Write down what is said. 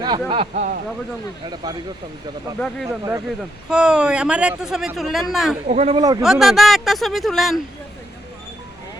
কই, আমার একটা ছবি তুললেন না? ও ওখানে বলে আর কিছু নাই। দাদা, একটা ছবি তুলেন।